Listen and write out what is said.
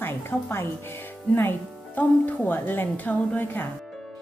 ส่เข้าไป ในต้มถั่ว lentil ด้วยค่ะ